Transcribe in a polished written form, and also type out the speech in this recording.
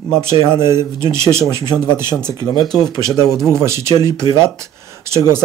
Ma przejechane w dniu dzisiejszym 82 tysiące kilometrów, posiadało dwóch właścicieli, prywat, z czego